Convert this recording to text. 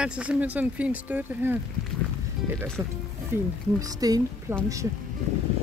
Altså simpelthen sådan en fin støtte her. Eller så fin stenplanche.